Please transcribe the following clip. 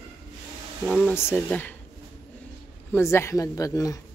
Lama saddex, ma zaxmad badno.